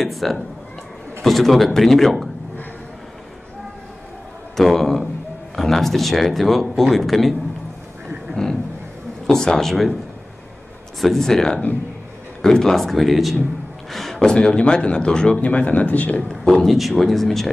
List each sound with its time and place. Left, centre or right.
0.0 s speech: centre
4.6 s speech: centre
9.3 s speech: centre
11.0 s speech: centre
13.8 s a sound: centre
14.3 s speech: centre
16.2 s speech: centre